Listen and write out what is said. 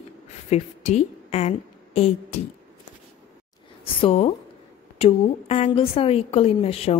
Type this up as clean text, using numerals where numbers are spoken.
50 and 80. So, two angles are equal in measurement.